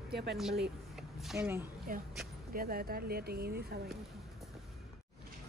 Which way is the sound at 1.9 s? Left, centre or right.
Right.